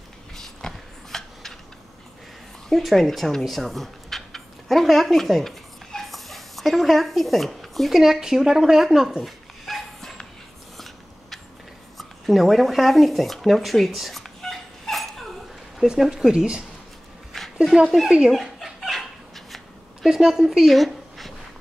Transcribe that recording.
You're trying to tell me something. I don't have anything. I don't have anything. You can act cute. I don't have nothing. No, I don't have anything. No treats. There's no goodies. There's nothing for you. There's nothing for you.